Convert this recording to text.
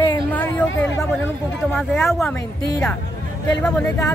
El dijo que él iba a poner un poquito más de agua, mentira. Que él iba a poner caja.